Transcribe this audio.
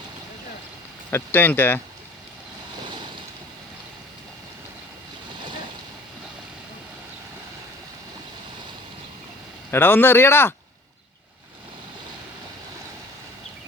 ഒറ്റ മിനിറ്റ്. എടാ ഒന്ന് എറിയടാ.